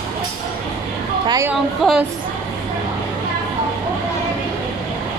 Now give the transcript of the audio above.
Tayo ang first.